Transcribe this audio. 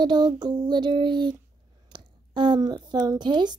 Little glittery phone case.